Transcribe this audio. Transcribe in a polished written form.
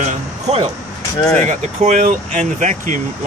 coil. Yeah. So you got the coil and the vacuum.